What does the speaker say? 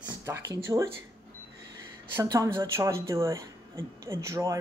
Stuck into it. Sometimes I try to do a dry